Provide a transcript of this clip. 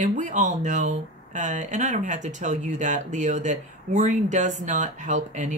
And we all know, and I don't have to tell you that, Leo, that worrying does not help anyone.